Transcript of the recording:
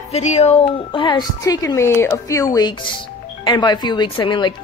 Video has taken me a few weeks, and by a few weeks I mean like